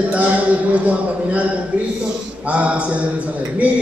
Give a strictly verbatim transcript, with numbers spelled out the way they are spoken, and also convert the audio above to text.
Estamos dispuestos a caminar con Cristo hacia Jerusalén. Mire.